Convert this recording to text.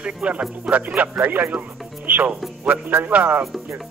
Siku ya machungu, lakini nafurahia hiyo mafundisho. Unajua.